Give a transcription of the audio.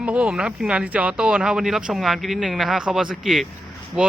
มาพบผมนะครับทีมงานทีเจออโต้นะฮะวันนี้รับชมงานกันนิดนึงนะฮะคาวาซากิ